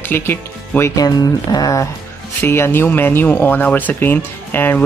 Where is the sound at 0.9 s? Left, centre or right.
Left.